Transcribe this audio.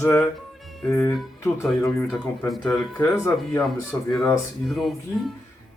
Że tutaj robimy taką pętelkę, zawijamy sobie raz i drugi.